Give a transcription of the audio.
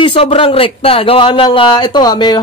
Sobrang rekta. Gawa ng ito nga, may